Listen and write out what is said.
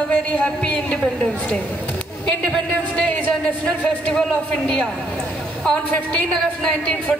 A very happy Independence Day. Independence Day is a national festival of India. On 15 August 1940.